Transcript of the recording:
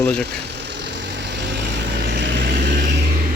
Olacak.